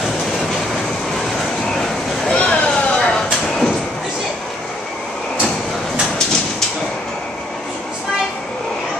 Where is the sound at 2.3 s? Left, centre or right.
Left.